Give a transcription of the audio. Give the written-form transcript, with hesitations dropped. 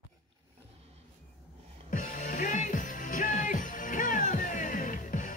DJ Khaled.